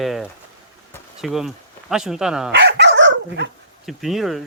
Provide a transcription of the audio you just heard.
지금 아쉬운 따나 이렇게 지금 비닐을.